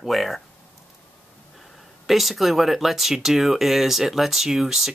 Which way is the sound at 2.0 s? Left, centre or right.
Centre.